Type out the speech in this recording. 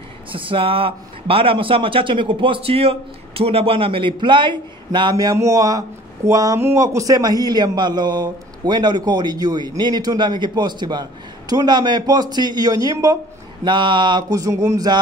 Sasa baada ya masaa machache amekuposti hiyo, Tunda bwana amereply na ameamua kuamua kusema hili ambalo huenda ulikuwa ulijui. Nini Tunda amekiposti bwana? Tunda ameposti hiyo nyimbo na kuzungumza.